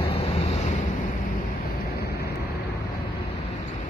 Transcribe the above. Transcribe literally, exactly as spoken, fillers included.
(no speech)